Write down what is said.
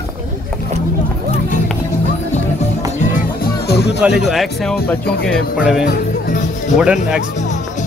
Turgut वाले जो x हैं वो बच्चों के पड़े हुए हैं, वुडन एक्स।